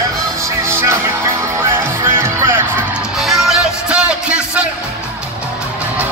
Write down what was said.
She's shining through the grass, red cracks. Let's talk, he said.